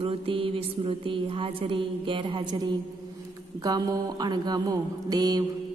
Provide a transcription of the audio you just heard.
સ્મૃતિ વિસ્મૃતિ, હાજરી ગેરહાજરી, ગમો અણગમો, દેવ.